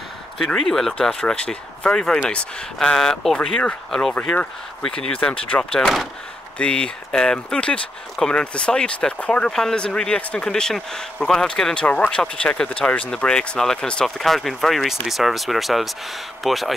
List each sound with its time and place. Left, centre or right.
0.6 s speech: centre
1.2 s speech: left
4.1 s speech: left
6.6 s speech: centre
9.5 s speech: centre
11.9 s speech: left
14.0 s speech: centre